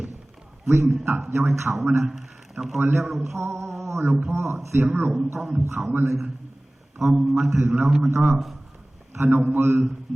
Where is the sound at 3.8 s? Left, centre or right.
Right.